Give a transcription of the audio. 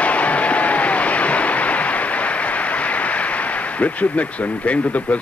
Richard Nixon came to the